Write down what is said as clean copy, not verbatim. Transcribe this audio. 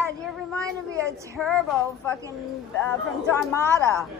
You reminded me of Turbo fucking from Dharmata.